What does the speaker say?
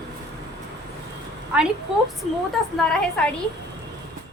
आणि खूप स्मूथ असणार आहे साडी.